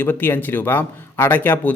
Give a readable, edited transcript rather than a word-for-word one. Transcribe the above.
25 രൂപ, അടയ്ക്ക.